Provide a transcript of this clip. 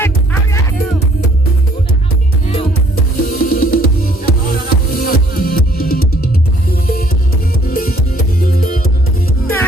เอาอีก